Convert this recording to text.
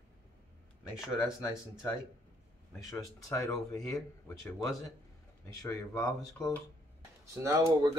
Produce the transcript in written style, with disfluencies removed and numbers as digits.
Make sure that's nice and tight. Make sure it's tight over here, which it wasn't. Make sure your valve is closed. So now what we're